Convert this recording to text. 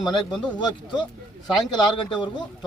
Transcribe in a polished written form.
ಮನೆಗೆ ಬಂದು ಹೂವು ಕಿತ್ತು ಸಾಯಂಕಾಲ 6 ಗಂಟೆವರೆಗೂ.